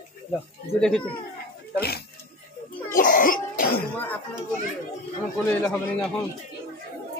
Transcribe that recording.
দিয়ে রেখেছি। আমার কোলে এলে হবে না এখন।